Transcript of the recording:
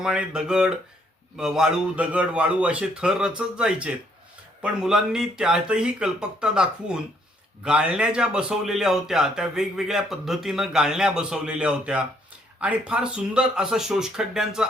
दगड वाळू, दगड वाळू असे थर रचत जायचे. पण मुलांनी त्यातही कल्पकता दाखवून गाळण्या ज्या बसवलेल्या होत्या त्या वेगवेगळ्या पद्धतीनं गाळण्या बसवलेल्या होत्या आणि फार सुंदर असं शोषखड्ड्यांचं.